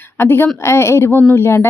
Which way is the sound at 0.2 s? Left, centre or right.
Left.